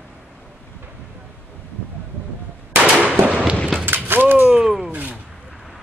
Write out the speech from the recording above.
Whoa!